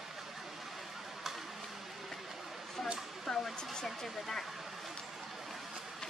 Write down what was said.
帮我记一下这个带。